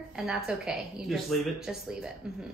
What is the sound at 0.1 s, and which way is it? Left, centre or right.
Speech, centre.